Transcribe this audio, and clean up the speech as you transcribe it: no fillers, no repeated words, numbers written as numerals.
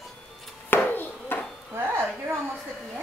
Wow, you're almost at the end.